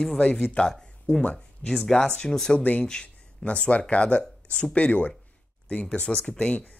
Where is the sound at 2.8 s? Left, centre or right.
Centre.